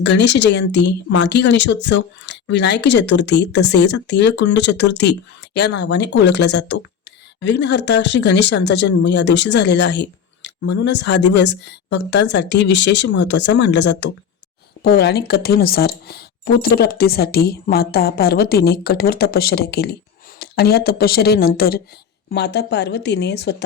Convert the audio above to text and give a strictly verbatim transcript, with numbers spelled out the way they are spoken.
गणेश जयंती, माघी गणेशोत्सव, विनायक चतुर्थी तसेच तिळकुंड चतुर्थी या नावाने ओळखला जातो. विघ्नहर्ता श्री गणेशांचा जन्म या दिवशी झालेला आहे, म्हणूनच हा दिवस भक्तांसाठी विशेष महत्त्वाचा मानला जातो. पौराणिक कथेनुसार पुत्रप्राप्तीसाठी माता पार्वतीने कठोर तपश्चर्या केली आणि या तपश्चर्येनंतर माता पार्वतीने स्वतः.